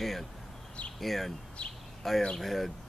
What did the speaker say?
Hand. And I have had